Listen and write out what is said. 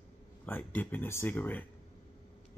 Like dipping a cigarette.